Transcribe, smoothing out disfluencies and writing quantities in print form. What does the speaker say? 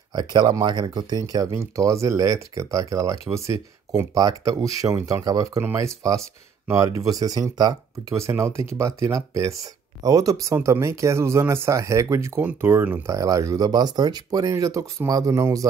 Aquela máquina que eu tenho que é a ventosa elétrica, tá? Aquela lá que você compacta o chão, então acaba ficando mais fácil na hora de você assentar, porque você não tem que bater na peça. A outra opção também que é usando essa régua de contorno, tá? Ela ajuda bastante, porém eu já tô acostumado a não usar.